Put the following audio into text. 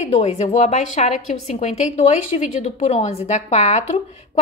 Eu vou abaixar aqui o 52 dividido por 11 dá 4.